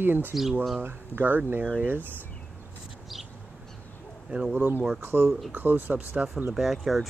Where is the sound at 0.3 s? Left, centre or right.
Centre.